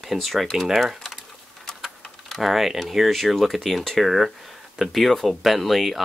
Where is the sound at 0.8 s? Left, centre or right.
Centre.